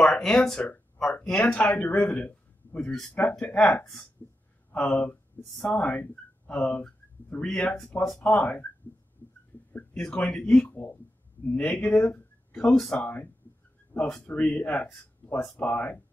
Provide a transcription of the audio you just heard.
Our answer, our antiderivative with respect to x of sine of 3x plus pi is going to equal negative cosine of 3x plus pi.